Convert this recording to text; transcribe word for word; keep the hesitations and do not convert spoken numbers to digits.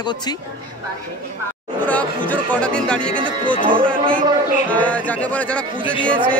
করছি। বন্ধুরা, পুজোর কটা দিন দাঁড়িয়ে কিন্তু প্রচুর আর কি যাকে বলে যারা পুজো দিয়েছে।